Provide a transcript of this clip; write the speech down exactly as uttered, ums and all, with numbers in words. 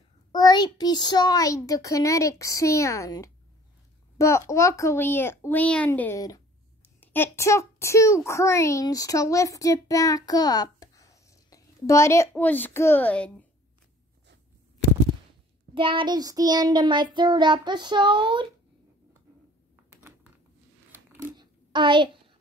Right beside the kinetic sand. But luckily it landed. It took two cranes to lift it back up, but it was good. That is the end of my third episode. I